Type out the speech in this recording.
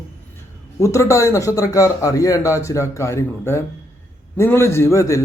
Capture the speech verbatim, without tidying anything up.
ഉത്രട്ടാതി നക്ഷത്രക്കാർ അറിയേണ്ട ചില കാര്യങ്ങളുണ്ട്. നിങ്ങളുടെ ജീവിതത്തിൽ.